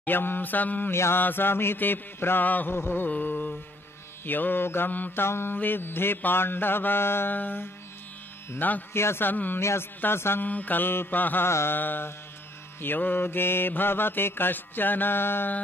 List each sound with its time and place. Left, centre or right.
0.0 s mantra: left
2.4 s mantra: left
2.7 s mantra: left
3.1 s mantra: left
5.2 s mantra: left
7.3 s mantra: left
8.9 s a sound: left
9.2 s mantra: left
9.6 s speech: left
10.0 s mantra: left
10.4 s mantra: left
11.4 s mantra: left